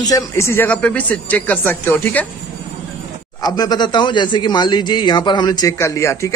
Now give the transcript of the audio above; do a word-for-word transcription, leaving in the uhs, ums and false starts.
Same इसी जगह पे भी चेक कर सकते हो, ठीक है। अब मैं बताता हूँ, जैसे कि मान लीजिए यहाँ पर हमने चेक कर लिया, ठीक है।